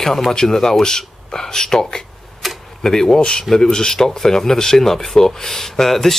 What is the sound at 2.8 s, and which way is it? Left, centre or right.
Speech, centre.